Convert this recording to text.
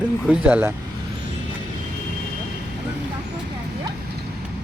खुश झाला. दाखवते आधी, हा.